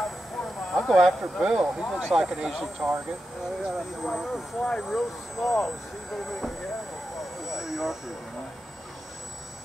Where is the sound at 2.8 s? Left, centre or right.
Right.